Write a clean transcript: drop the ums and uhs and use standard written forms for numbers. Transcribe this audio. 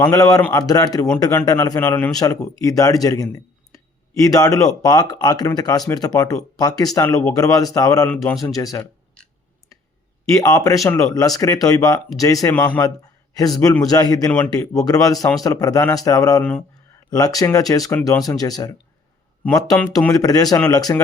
మంగళవారం అర్ధరాత్రి 1:44 ఈ దాడి జరిగింది. ఈ దాడిలో పాక్ ఆక్రమిత కాశ్మీర్తో పాటు పాకిస్తాన్లో ఉగ్రవాద స్థావరాలను ధ్వంసం చేశారు. ఈ ఆపరేషన్లో లష్కరే తోయిబా, జైషే మహమ్మద్, హిజ్బుల్ ముజాహిద్దీన్ వంటి ఉగ్రవాద సంస్థల ప్రధాన స్థావరాలను లక్ష్యంగా చేసుకుని ధ్వంసం చేశారు. మొత్తం 9 ప్రదేశాలను లక్ష్యంగా.